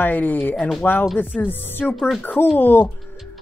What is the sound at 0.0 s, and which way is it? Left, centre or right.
Speech, left.